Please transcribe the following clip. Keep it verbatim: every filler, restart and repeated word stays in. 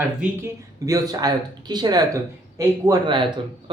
আর V কি? V হচ্ছে আয়তন। কিসের আয়তন? এই কুয়াটার আয়তন।